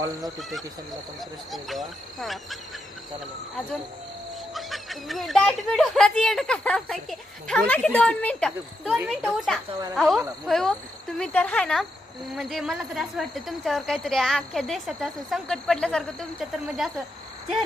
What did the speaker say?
All नोटिफिकेशनला पण press करून द्या. चला मग. अजून डायरेक्ट व्हिडिओलाच एंड करा की. थांबा की 2 मिनिटं, 2 मिनिटं उठा. अहो होय हो, तुम्ही तर आहे ना, म्हणजे मला तरी असं वाटतं तुमच्यावर काहीतरी अख्ख्या देशाचं असं संकट पडल्यासारखं तुमच्या तर म्हणजे असं.